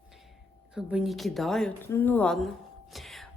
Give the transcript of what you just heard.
Как бы не кидают. Ну ладно.